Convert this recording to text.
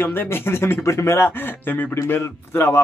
De mi primer trabajo.